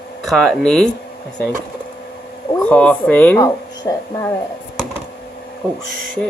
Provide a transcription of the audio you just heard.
Cottonee, I think. Koffing. Oh, shit, my bad. Oh, shit.